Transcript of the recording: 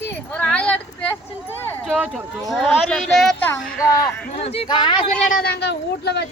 ஒரு ஆயா எடுத்து பேசுட்டு. சோரிலே தங்கம் காசு இல்லடா தங்கம் வீட்டுல.